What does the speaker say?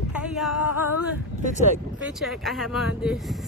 Hey y'all. Fit check. Fit check. I have on this.